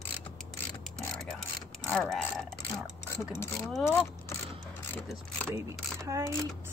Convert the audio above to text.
There we go. All right, now we're cooking with oil. Get this baby tight.